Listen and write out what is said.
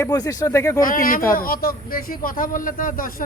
এই বৈশিষ্ট্য দেখে গরু কিনে নিতে হবে। অত বেশি কথা বললে তো দর্শক।